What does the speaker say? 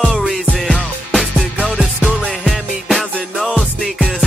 Reason. Used to go to school in hand-me-downs and old sneakers.